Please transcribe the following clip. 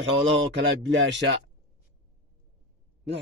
Xoolaha oo kalaa bilaasha.